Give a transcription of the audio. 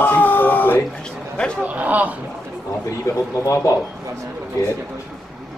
Zeit vorgelegt. Aber YB kommt nochmal Ball. Gerd.